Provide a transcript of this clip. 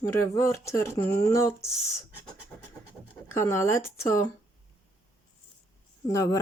Reworter, Noc, Canaletto. Dobra.